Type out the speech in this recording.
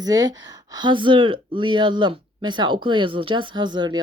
Hazırlayalım. Mesela okula yazılacağız, hazırlayalım.